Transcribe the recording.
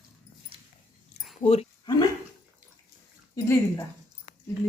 పూరి. అమ్మ, ఇడ్లీ తింటా, ఇడ్లీ.